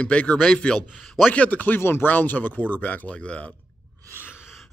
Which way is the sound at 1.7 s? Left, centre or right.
Left.